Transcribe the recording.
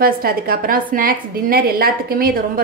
அதுக்கப்புறம் snacks, dinner எல்லாத்துக்குமே இது ரொம்ப